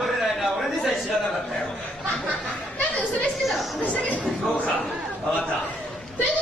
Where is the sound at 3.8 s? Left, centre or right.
Left.